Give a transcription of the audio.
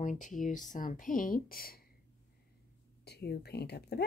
I'm going to use some paint to paint up the back.